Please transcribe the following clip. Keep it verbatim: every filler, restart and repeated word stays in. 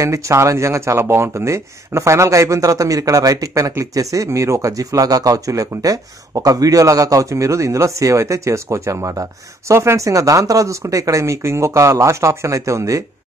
చాలా నిజంగా చాలా బాగుంటుంది. అండ్ ఫైనల్ గా అయిపోయిన తర్వాత మీరు ఇక్కడ రైట్ టిక్ పైన క్లిక్ చేసి మీరు ఒక జిఫ్ లాగా కావచ్చు, లేకుంటే ఒక వీడియో లాగా కావచ్చు, మీరు ఇందులో సేవ్ అయితే చేసుకోవచ్చు అనమాట. సో ఫ్రెండ్స్, ఇంకా దాని తర్వాత చూసుకుంటే ఇక్కడ మీకు ఇంకొక లాస్ట్ ఆప్షన్ అయితే ఉంది.